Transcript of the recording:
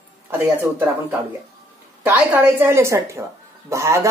आता याचं उत्तर आपण काढूया. काय काढायचं आहे लक्षात ठेवा. भागा.